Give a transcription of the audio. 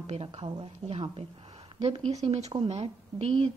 पे रखा हुआ है, यहाँ पे। जब इस इमेज को मैं डी